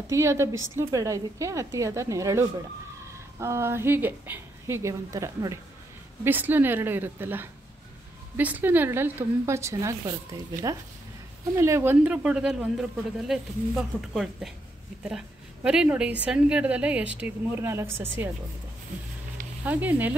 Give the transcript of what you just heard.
ಅತಿಯಾದ ಬಿಸಿಲು ಬೇಡ ಇದಕ್ಕೆ, ಅತಿಯಾದ ನೆರಳು ಬೇಡ. ಹೀಗೆ ಹೀಗೆ ಒಂಥರ ನೋಡಿ, ಬಿಸಿಲು ನೆರಳು ಇರುತ್ತಲ್ಲ, ಬಿಸಿಲು ನೆರಳಲ್ಲಿ ತುಂಬ ಚೆನ್ನಾಗಿ ಬರುತ್ತೆ ಈ ಗಿಡ. ಆಮೇಲೆ ಒಂದ್ರ ಬುಡದಲ್ಲೇ ತುಂಬ ಹುಟ್ಕೊಳುತ್ತೆ ಈ ಥರ. ಬರೀ ನೋಡಿ, ಸಣ್ಣ ಗಿಡದಲ್ಲೇ ಎಷ್ಟು ಇದು 3-4 ಸಸಿ ಆಗೋಗಿದೆ. ಹಾಗೆ ನೆಲ.